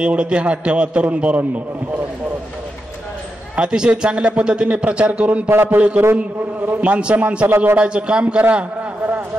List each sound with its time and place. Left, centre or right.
0.0 s a man's voice: right
3.5 s a man's voice: centre
5.5 s speech: right
6.8 s a man's voice: right
7.4 s speech: right
7.8 s a man's voice: right